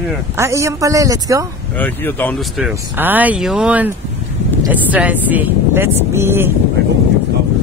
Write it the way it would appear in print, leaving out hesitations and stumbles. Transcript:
Here. Ah, iyan pala. Let's go. Here down the stairs. Ah, yun. Let's try and see. Let's be. I hope you come.